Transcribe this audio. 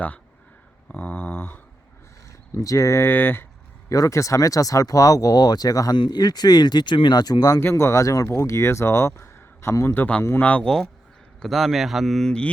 이제 이렇게 3회차 살포하고 제가 한 일주일 뒤쯤이나 중간 경과 과정을 보기 위해서 한 번 더 방문하고, 그 다음에 한